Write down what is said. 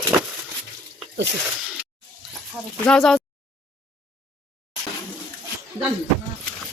যাও যাও।